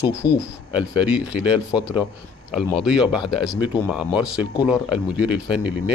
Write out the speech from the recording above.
صفوف الفريق خلال فترة الماضية بعد أزمته مع مارسيل كولر المدير الفني للنادي.